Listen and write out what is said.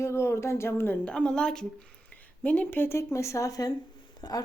Doğrudan camın önünde. Ama lakin benim petek mesafem.